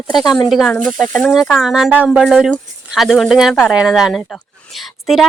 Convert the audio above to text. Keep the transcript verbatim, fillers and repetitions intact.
എത്ര കമൻറ്റ് കാണുമ്പോൾ പെട്ടെന്ന് ഇങ്ങനെ കാണാണ്ടാകുമ്പോഴുള്ളൊരു, അതുകൊണ്ട് ഇങ്ങനെ പറയണതാണ് കേട്ടോ. സ്ഥിരം.